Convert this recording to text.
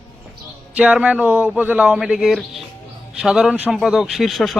Chairman ও উপজেলা আওয়ামী লীগের সাধারণ সম্পাদক শীর্ষ।